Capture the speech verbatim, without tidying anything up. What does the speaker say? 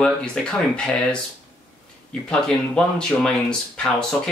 Work is they come in pairs. You plug in one to your mains power socket.